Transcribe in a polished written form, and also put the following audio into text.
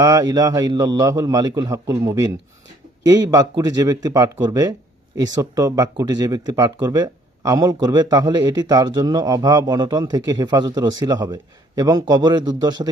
ইলাহা ইল্লাল্লাহুল মালিকুল হাক্কুল মুবিন, এই বাক্যটি যে ব্যক্তি পাঠ করবে, এই ছোট্ট বাক্যটি যে ব্যক্তি পাঠ করবে, আমল করবে, তাহলে এটি তার জন্য অভাব অনটন থেকে হেফাজতের ওসিলা হবে এবং কবরের দুর্দশা।